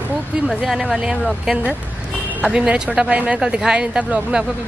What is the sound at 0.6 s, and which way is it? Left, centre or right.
Speech, centre.